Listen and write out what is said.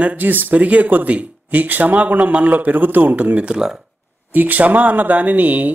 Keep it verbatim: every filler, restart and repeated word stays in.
Energies పెరిగే కొద్దీ ఈ క్షమాగుణం మనలో పెరుగుతూ ఉంటుంది మిత్రులారా. ఈ క్షమ అన్న దానిని.